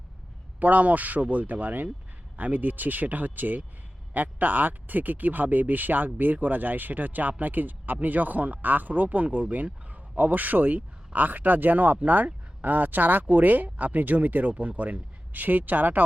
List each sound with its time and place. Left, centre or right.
0.6 s speech: right